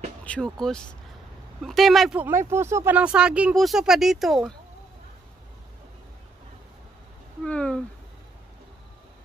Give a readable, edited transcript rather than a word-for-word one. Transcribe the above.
Chukos. Te, may puso pa ng saging. Puso pa dito.